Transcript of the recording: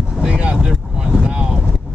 They got different ones now.